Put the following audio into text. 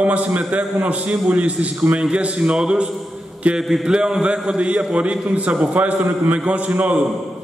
Συμμετέχουν ως σύμβουλοι στις Οικουμενικές Συνόδους και επιπλέον δέχονται ή απορρίπτουν τις αποφάσεις των Οικουμενικών Συνόδων.